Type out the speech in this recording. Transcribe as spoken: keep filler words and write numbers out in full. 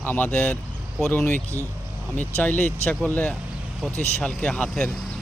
আমাদের করণীয় কি? আমি চাইলে ইচ্ছা করলে পঁচিশ সালকে হাতের।